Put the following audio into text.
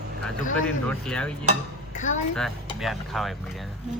આજુ કરીને રોટલી આવી ગઈ છે. ખાવાનું. હા, બેન ખાવાય મળ્યા.